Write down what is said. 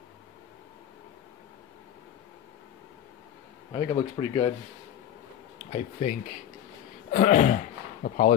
I think it looks pretty good. I think, apologies.